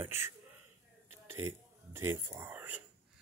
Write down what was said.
Much date flowers.